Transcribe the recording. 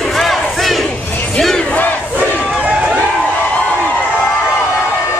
USC! USC!